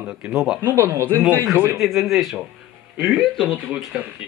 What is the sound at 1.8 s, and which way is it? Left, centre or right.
Speech, centre.